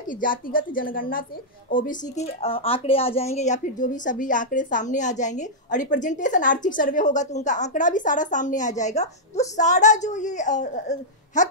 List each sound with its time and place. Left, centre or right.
0.1 s a woman's voice: left